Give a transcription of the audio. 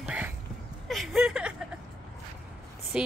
See.